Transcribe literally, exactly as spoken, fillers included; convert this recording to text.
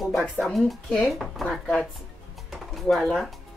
Obakisa moke na kati. Voilà.